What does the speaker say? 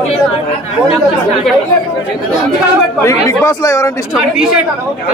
మీకు big boss లో ఎవరంటే ఇష్టం?